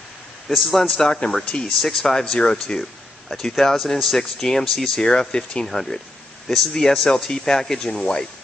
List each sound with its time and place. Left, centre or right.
0.5 s a man's voice: centre
0.8 s speech: centre